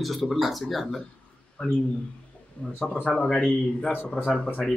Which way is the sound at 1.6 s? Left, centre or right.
Centre.